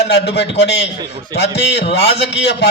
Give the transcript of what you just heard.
అడ్డు పెట్టుకొని ప్రతి రాజకీయ.